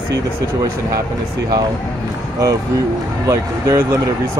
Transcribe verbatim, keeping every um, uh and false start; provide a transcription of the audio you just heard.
See the situation happen and see how uh, we like there is limited resources.